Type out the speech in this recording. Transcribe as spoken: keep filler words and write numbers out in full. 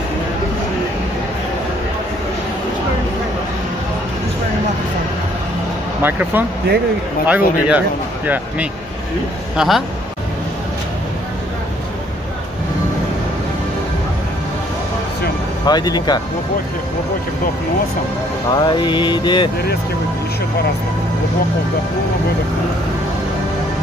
Microphone? Yeah, I will be, yeah. Yeah, me. Aha. Все. Haydi Lika. Глубокий, глубокий вдох носом. Haydi. И резкий выдох. Еще два раза. Глубоко вдохнула, выдохнула.